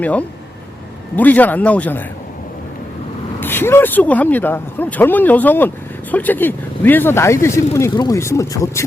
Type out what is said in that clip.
물이 잘 안 나오잖아요. 기를 쓰고 합니다. 그럼 젊은 여성은 솔직히 위에서 나이 드신 분이 그러고 있으면 좋지.